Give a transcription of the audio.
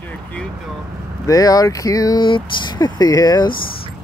They're cute though. They are cute. Yes.